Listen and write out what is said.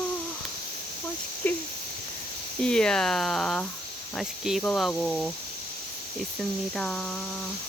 맛있게. 이야, 맛있게 익어가고 있습니다.